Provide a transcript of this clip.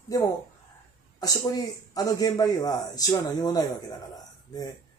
でも、あそこに、あの現場には血は何もないわけだから。ね。